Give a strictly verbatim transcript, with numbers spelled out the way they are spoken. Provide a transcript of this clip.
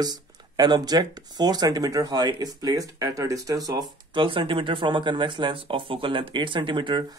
An object four centimeter high is placed at a distance of twelve centimeter from a convex lens of focal length eight centimeter.